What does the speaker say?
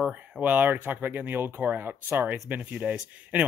Well, I already talked about getting the old core out. Sorry, it's been a few days. Anyway.